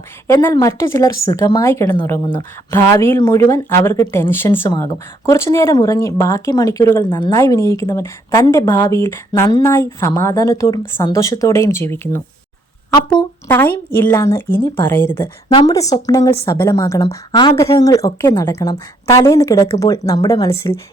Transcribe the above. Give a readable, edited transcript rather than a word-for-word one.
എന്നാൽ മറ്റു ചിലർ സുഖമായി കിടന്നുറങ്ങുന്നു. ഭാവിയിൽ മുഴുവൻ അവർക്ക് ടെൻഷൻസുമാകും. കുറച്ചുനേരം ഉറങ്ങി ബാക്കി മണിക്കൂറുകൾ നന്നായി വിനിയോഗിക്കുന്നവൻ തന്റെ ഭാവിയിൽ നന്നായി സമാധാനത്തോടും സന്തോഷത്തോടെയും ജീവിക്കുന്നു. അപ്പോൾ ടൈം ഇല്ലാന്ന് ഇനി പറയരുത്. നമ്മുടെ സ്വപ്നങ്ങൾ സഫലമാകണം, ആഗ്രഹങ്ങൾ ഒക്കെ നടക്കണം. തലേന്ന് കിടക്കുമ്പോൾ നമ്മുടെ മനസ്സിൽ